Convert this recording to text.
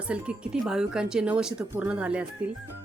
असेल की किती भाविकांचे नवस इथं पूर्ण झाले असतील.